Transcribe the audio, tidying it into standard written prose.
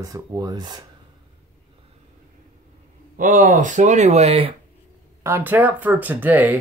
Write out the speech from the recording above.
As it was. Oh, so anyway, on tap for today.